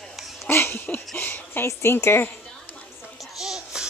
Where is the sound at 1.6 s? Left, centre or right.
Left.